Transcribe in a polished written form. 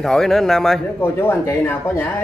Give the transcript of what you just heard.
Thoại nữa anh Nam ơi. Nếu cô chú anh chị nào có nhã.